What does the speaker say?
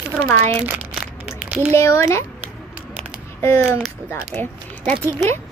Trovare il leone, scusate, la tigre.